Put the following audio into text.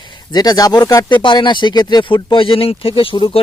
যেটা জাবর কাটতে পারে না, সেক্ষেত্রে ফুড পয়জনিং থেকে শুরু করে।